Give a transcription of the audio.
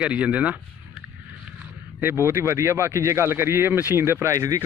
करी जंदे ना। एह् बहुत ही बधिया। बाकी जे गल्ल करिए मशीन दे प्राइस दी।